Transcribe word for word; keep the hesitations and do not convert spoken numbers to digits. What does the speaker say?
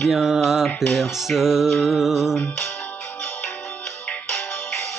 Bien à personne.